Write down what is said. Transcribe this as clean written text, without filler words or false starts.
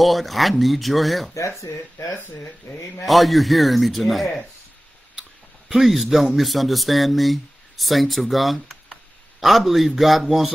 I need your help. That's it. That's it. Amen. Are you hearing me tonight? Yes. Please don't misunderstand me, saints of God. I believe God wants